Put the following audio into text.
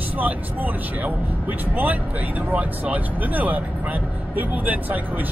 Slightly smaller shell, which might be the right size for the new hermit crab, who will then take his